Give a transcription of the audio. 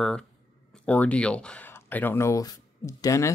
ordeal. I don't know if Dennis.